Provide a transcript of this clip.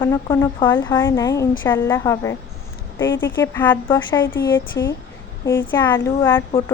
এখনও কোনো ফল হয় নাই, ইনশাল্লাহ হবে। তো এইদিকে ভাত বসাই দিয়েছি, এই যে আলু আর পটল।